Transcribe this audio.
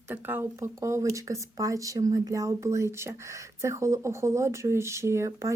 Така упаковочка з патчами для обличчя. Це охолоджуючі.